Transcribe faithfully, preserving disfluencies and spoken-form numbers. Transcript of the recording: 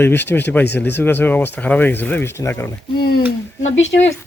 এই বৃষ্টি মিষ্টি পাইছে, লিচু গাছের অবস্থা খারাপ হয়ে গেছিল রে বৃষ্টি না কারণে। হুম, না বৃষ্টি হয়ে।